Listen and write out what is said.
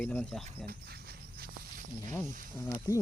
Naman siya. Yan. Yan. Ang ating